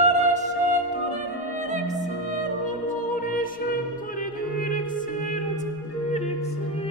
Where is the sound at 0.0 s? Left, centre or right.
Centre.